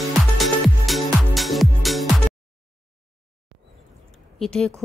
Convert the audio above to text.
इथे खूप.